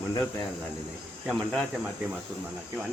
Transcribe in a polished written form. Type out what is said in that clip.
मंडळ तयार झालेलं आहे. त्या मंडळाच्या माध्यमातून म्हणा किंवा.